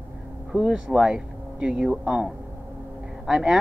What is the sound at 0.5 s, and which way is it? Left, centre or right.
Speech, centre.